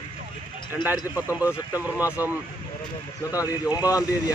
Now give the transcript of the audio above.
2019 September മാസം ഇന്നത്തെ തീയതി 9-ാം തീയതി.